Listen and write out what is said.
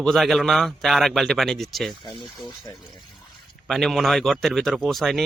বোঝা গেল না, তাই আর এক বালতি পানি দিচ্ছে। পানি মনে হয় গর্তের ভিতরে পৌঁছায়নি।